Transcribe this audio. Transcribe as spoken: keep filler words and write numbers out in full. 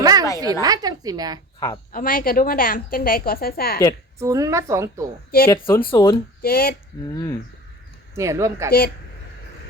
มาจังสิมาจังสิแม่ ครับ เอาไม้กระดูกมาดามจังใดก่อซ่าซ่า เจ็ด ศูนย์มาสองตัว เจ็ด เจ็ดศูนย์ศูนย์ เจ็ด อืม เนี่ยร่วมกัน เจ็ด